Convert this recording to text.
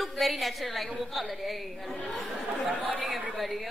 Look very natural. Like I woke up like that. Hey, hello. Good morning, everybody.